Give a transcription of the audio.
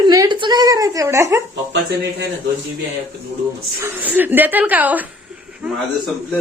नेटचं काय करायचं एवढ्या? पप्पाचं नेट आहे ना, 2 GB आहे, आपण उडवू मस्त. देताल का हो? माझं संपलं.